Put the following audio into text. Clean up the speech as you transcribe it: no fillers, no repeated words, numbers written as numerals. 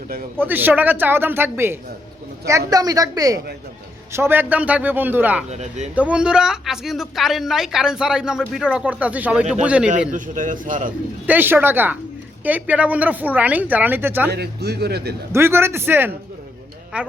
2500 টাকা চাওয়া দাম থাকবে, একদমই থাকবে, সব একদম থাকবে বন্ধুরা। তো বন্ধুরা, আজকে কিন্তু কারেন্ট নাই, কারেন্ট ছাড়া কিন্তু আমরা ভিডিওটা করতে আছি, সবাই একটু বুঝে নেবেন। 200 টাকা ছাড় আছে। 2300 টাকা। এই পেয়ারা বন্ধুরা ফুল রানিং, যারা নিতে চান। দুই করে দিলাম। দুই করে দিচ্ছেন। আর।